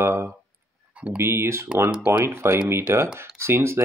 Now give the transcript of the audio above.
B is 1.5 meter. Since the